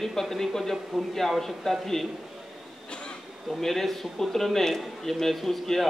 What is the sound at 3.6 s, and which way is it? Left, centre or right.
A man's voice, centre.